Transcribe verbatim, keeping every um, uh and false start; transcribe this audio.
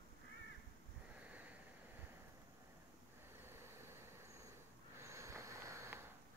(no speech)